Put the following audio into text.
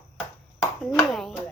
มันเหนื่อย